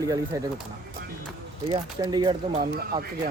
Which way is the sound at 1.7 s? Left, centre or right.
Centre.